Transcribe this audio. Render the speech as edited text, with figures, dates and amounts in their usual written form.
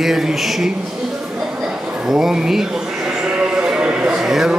იერიში, ომი.